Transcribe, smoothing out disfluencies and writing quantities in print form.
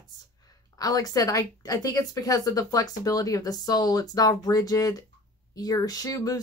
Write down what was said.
Like I said, I think it's because of the flexibility of the sole. It's not rigid. Your shoe moves.